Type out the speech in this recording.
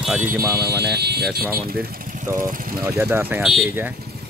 ଆଜି ଯିମା ଆମେ ମାନେ ଗାଏସମା ମନ୍ଦିର। ତ ମୁଇଁ ଅଜୟ ଦା ସାଙ୍ଗେ ଆସିଯାଇଛେଁ।